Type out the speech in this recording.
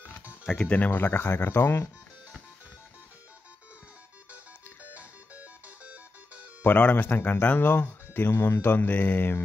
Aquí tenemos la caja de cartón. Por ahora me está encantando. Tiene un montón de